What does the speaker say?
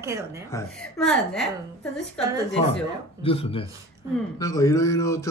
けどね。はい。まあね、楽しかったですよ。ですね。うん。なんかいろいろちょ